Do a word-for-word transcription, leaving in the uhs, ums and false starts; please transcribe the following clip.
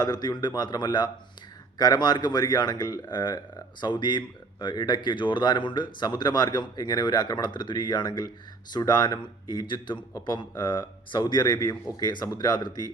അതിർത്തിയുണ്ട്. മാത്രമല്ല, കരമാർഗം വരികയാണെങ്കിൽ സൗദിയും ഇടയ്ക്ക് ജോർദാനുമുണ്ട്. സമുദ്രമാർഗം ഇങ്ങനെ ഒരു ആക്രമണത്തിന് തുനിയുകയാണെങ്കിൽ സുഡാനും ഈജിപ്തും ഒപ്പം സൗദി അറേബ്യയും ഒക്കെ സമുദ്രാതിർത്തി.